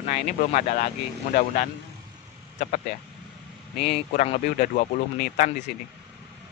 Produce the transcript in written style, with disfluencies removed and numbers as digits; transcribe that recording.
Nah, ini belum ada lagi. Mudah-mudahan cepet ya. Ini kurang lebih udah 20 menitan di sini.